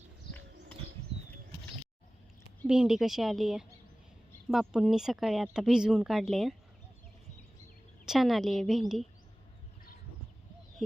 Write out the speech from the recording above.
भेंडी कशी आली आहे? बापूंनी सकाळी आता भिजवून काढले. छान आली आहे भेंडी. ही.